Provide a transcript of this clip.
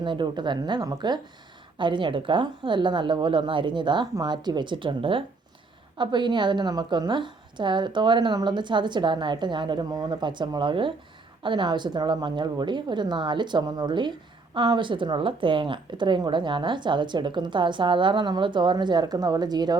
കൂട്ട് തന്നെ നമുക്ക് അരിഞ്ഞെടുക്കാം. അതെല്ലാം നല്ലപോലെ ഒന്ന് അരിഞ്ഞിതാ മാറ്റി വെച്ചിട്ടുണ്ട്. അപ്പോൾ ഇനി അതിന് നമുക്കൊന്ന് തോരന് നമ്മളൊന്ന് ചതച്ചിടാനായിട്ട് ഞാനൊരു 3 പച്ചമുളക്, അതിനാവശ്യത്തിനുള്ള മഞ്ഞൾ പൊടി, ഒരു 4 ചുമന്നുള്ളി, ആവശ്യത്തിനുള്ള തേങ്ങ, ഇത്രയും കൂടെ ഞാൻ ചതച്ചെടുക്കുന്നു. സാധാരണ നമ്മൾ തോരന് ചേർക്കുന്ന പോലെ ജീരകം.